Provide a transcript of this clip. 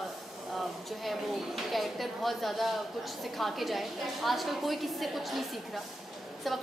जो है वो कैरेक्टर बहुत ज़्यादा कुछ सिखा के जाए। आजकल कोई किसी से कुछ नहीं सीख रहा, सब।